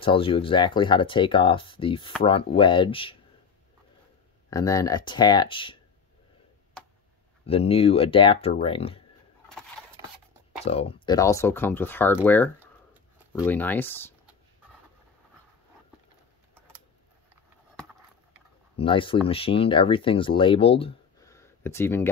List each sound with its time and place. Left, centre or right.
0.0 s speech: centre
4.5 s speech: centre
6.8 s tick: centre
7.4 s speech: centre
10.6 s speech: centre
18.8 s speech: centre